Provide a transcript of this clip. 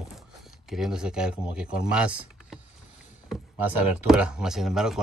Queriéndose caer como que con más abertura, más sin embargo.